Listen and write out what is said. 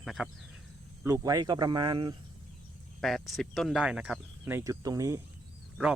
นะครับ ปลูกไว้ก็ประมาณ 80 ต้นได้นะครับ ในจุดตรงนี้ รอบ